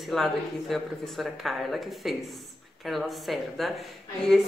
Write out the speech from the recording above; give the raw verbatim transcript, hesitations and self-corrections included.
Esse lado aqui foi a professora Carla que fez, Carla Lacerda. E esse